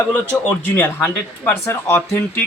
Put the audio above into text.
এগুলো হচ্ছে original 100% authentic.